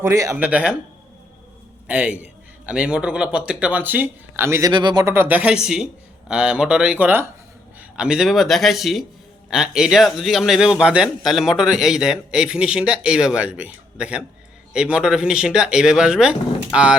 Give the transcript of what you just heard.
করি আপনি দেখেন, এই যে আমি এই মোটরগুলো প্রত্যেকটা বানছি। আমি যেভাবে মোটরটা দেখাইছি, মোটরে করা আমি যেভাবে দেখাইছি, এইটা যদি আপনি এইভাবে বাঁধেন তাহলে মোটরে এই দেন এই ফিনিশিংটা এইভাবে আসবে। দেখেন এই মোটরের ফিনিশিংটা এইভাবে আসবে। আর